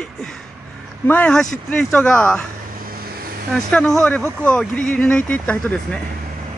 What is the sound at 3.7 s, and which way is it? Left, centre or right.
Speech, centre.